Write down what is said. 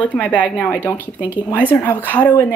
Look at my bag now, I don't keep thinking, why is there an avocado in